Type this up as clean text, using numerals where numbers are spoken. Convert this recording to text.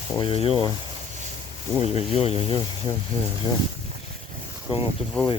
Ой-ой-ой. Ой-ой-ой-ой-ой-ой-ой. Яка воно тут велика.